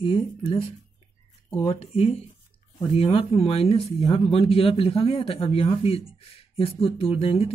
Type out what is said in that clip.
A plus cot A, और यहाँ पे माइनस, यहाँ पे 1 की जगह पे लिखा गया था, अब यहाँ पे इसको तोड़ देंगे तो।